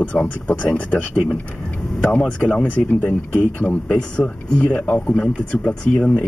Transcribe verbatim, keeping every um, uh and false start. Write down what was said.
zwanzig Prozent der Stimmen. Damals gelang es eben den Gegnern besser, ihre Argumente zu platzieren.